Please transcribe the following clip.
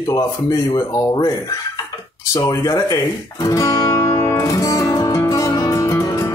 People are familiar with already. So you got an A.